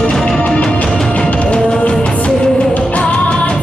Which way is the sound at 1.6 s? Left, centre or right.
Centre.